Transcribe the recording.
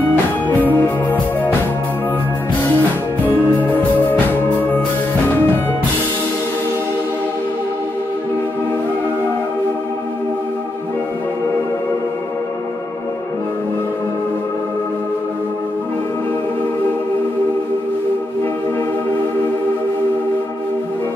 (no speech)